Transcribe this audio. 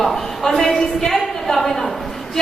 اور میں ایہہ چیز کہہ رہی ہاں دعوے نال۔ جے